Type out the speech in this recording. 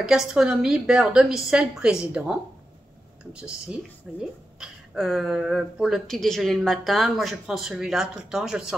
Gastronomie, beurre demi-sel président, comme ceci, vous voyez. Pour le petit déjeuner le matin, moi je prends celui-là tout le temps, je le sors.